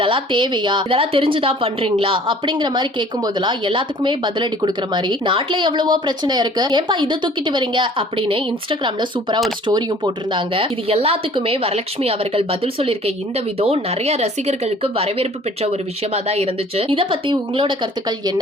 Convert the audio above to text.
இதெல்லாம் தேவையா, இதெல்லாம் தெரிஞ்சுதான் பண்றீங்களா அப்படிங்கிற மாதிரி கேட்கும் போதெல்லாம் எல்லாத்துக்குமே பதிலடி கொடுக்குற மாதிரி, நாட்டுல எவ்வளவோ பிரச்சனை இருக்கு, ஏன்பா இதை தூக்கிட்டு வரீங்க அப்படின்னு இன்ஸ்டாகிராம்ல சூப்பரா ஒரு ஸ்டோரியும் போட்டிருந்தாங்க. இது எல்லாத்துக்குமே வரலட்சுமி அவர்கள் பதில் சொல்லியிருக்க இந்த விதம் நிறைய ரசிகர்களுக்கு வரவேற்பு பெற்ற ஒரு விஷயமா தான் இருந்துச்சு. இதை பத்தி உங்களோட கருத்துக்கள் என்ன?